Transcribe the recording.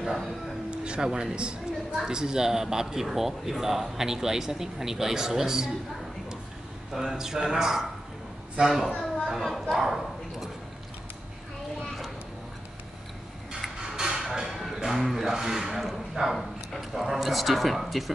Let's try one of this. This is a barbecue pork with honey glaze, I think, honey glaze sauce. Let's try this. That's different.